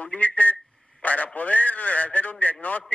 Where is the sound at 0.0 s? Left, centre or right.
Left.